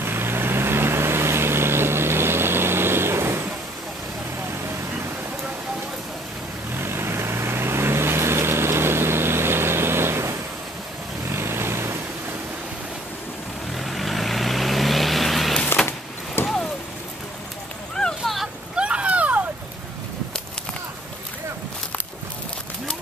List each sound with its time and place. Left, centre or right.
0.0 s vehicle: right
6.8 s vehicle: right
11.3 s vehicle: right
13.7 s vehicle: centre
15.8 s a sound: centre
16.4 s vehicle: left
18.2 s a sound: centre
18.8 s vehicle: right